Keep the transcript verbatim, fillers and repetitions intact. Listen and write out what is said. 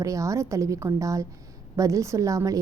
அவரை ஆறத் தழுவிக் கொண்டாள். பதில் சொல்லாமல்.